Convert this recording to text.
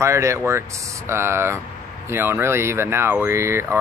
Prior to ItWorks, you know, and really even now, we